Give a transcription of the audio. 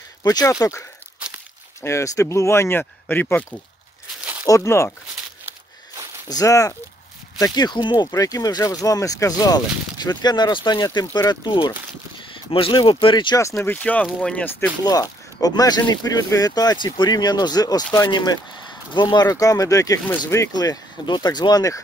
Початок стеблування ріпаку. Однак, за таких умов, про які ми вже з вами сказали, швидке наростання температур, можливо, передчасне витягування стебла, обмежений період вегетації порівняно з останніми 2 роками, до яких ми звикли, до так званих